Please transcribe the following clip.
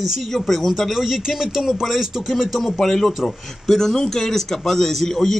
Sencillo preguntarle, oye, ¿qué me tomo para esto? ¿Qué me tomo para el otro? Pero nunca eres capaz de decirle, oye,